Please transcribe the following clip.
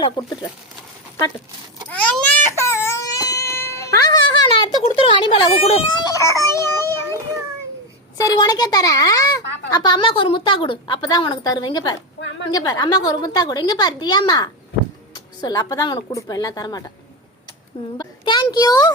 கொடுத்துட்றேன், காட்டு. ஆஹா ஆஹா, நான் எடுத்து கொடுத்துருவேன். அனிபாலாவுக்கு கொடு. சரி, உனக்கே தரேன். அப்ப அம்மாக்கு ஒரு முத்தா கொடு, அப்பதான் உனக்கு தருவேன். இங்க பாரு, இங்க பாரு, அம்மாக்கு ஒரு முத்தா கொடு. இங்க பாரு தியாம்மா சொல்லு, அப்பதான் உனக்கு கொடுப்பேன், எல்லாம் தரமாட்டேன். Thank you.